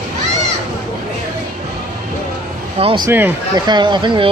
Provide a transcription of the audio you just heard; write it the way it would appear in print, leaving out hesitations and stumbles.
I don't see them. I think they.